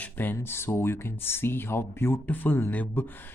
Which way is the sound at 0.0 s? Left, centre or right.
Centre.